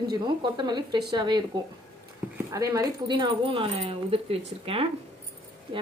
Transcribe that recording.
கொத்தமல்லி ஃப்ரெஷ்ஷாகவே இருக்கும். அதே மாதிரி புதினாவும் நான் உதிர்த்து வச்சுருக்கேன்.